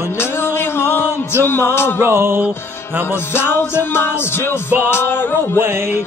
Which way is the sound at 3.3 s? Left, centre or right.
Left.